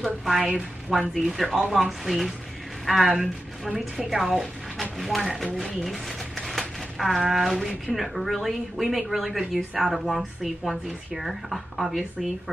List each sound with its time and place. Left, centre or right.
0.0 s speech: centre
0.4 s speech: right
1.1 s a woman's voice: centre
5.9 s a sound: centre
7.0 s speech: centre